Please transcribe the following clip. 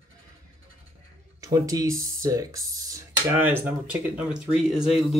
26. Guys, ticket number 3 is a